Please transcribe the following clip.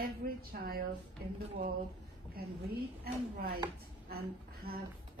Every child in the world can read and write and have.